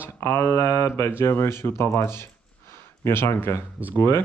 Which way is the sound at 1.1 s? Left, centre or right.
Left.